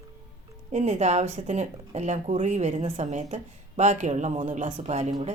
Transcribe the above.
ഇനി ഇത് ആവശ്യത്തിന് എല്ലാം കുറുകി വരുന്ന സമയത്ത് ബാക്കിയുള്ള 3 ഗ്ലാസ് പാലും കൂടെ.